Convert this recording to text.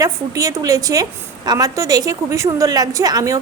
ফুটিয়ে তুলেছে। আমার তো দেখে খুবই সুন্দর লাগছে, আমিও।